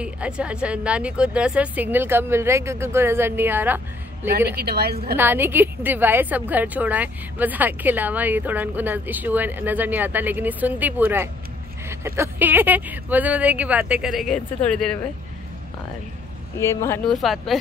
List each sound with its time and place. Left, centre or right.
0.0 s a woman's voice: centre
4.6 s a woman's voice: right
5.1 s a woman's voice: centre
16.5 s speech: centre